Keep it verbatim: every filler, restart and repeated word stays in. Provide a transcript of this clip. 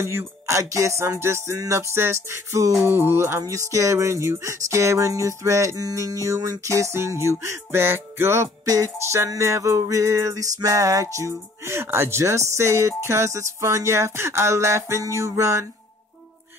You. I guess I'm just an obsessed fool. I'm just scaring you, scaring you, threatening you, and kissing you. Back up, bitch, I never really smacked you. I just say it cause it's fun, yeah. I laugh and you run.